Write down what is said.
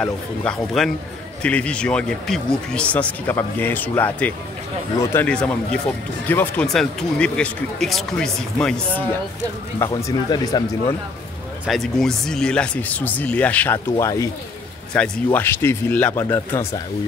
Alò, fò nou ka konprann, televizyon an gen pi gwo pwisans ki kapab genyen sou latè. Lè w tande zanman m Game of Thrones lan, l tounen prèske eksklizivman isi a. M pa konn si nou tande sa m di nou an non. Sa vle di gon zile la, se sou zile a chato a ye. Sa vle di yo achte vil la pandan tan sa.